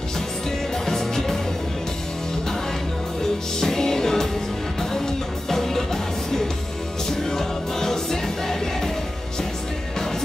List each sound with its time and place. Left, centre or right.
0.8 s music: centre
3.5 s music: centre
7.1 s music: centre